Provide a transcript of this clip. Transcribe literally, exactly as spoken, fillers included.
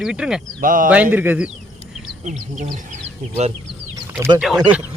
விட்டுருங்க, பயந்துருக்காது. பாரு.